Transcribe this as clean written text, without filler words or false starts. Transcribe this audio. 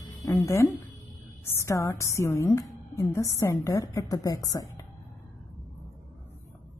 And then start sewing in the center at the back side.